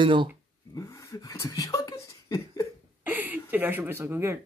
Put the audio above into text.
Non. Je te jure que si. Tu l'as chopé sur Google.